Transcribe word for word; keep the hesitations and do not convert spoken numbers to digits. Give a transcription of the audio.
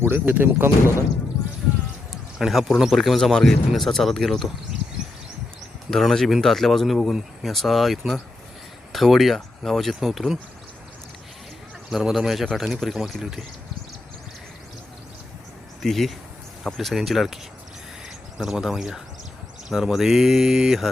पुढे इथे मुक्काम केला होता आणि हा पूर्ण परिक्रमेचा मार्ग आहे. इथून मी असा चालत गेलो होतो. धरणाची भिंत आतल्या बाजूने बघून मी असा इथनं थवडिया गावाच्या इथनं उतरून नर्मदा मैयाच्या काठाने परिक्रमा केली होती. तीही आपल्या सगळ्यांची लाडकी नर्मदा मैया. नर्मदे हर.